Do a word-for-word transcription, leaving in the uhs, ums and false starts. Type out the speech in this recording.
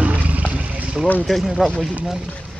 Hello, kayaknya rap wajib man.